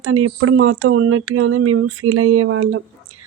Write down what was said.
తను ఎప్పుడు మాతో ఉన్నట్టుగానే మేము ఫీల్ అయ్యేవాళ్ళం.